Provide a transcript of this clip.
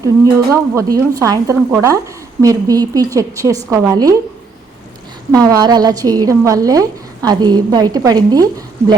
కంటిన్యూగా ఉదయం సాయంత్రం కూడా మీరు బీపీ చెక్ చేసుకోవాలి. మా వారు అలా చేయడం వల్లే అది బయటపడింది.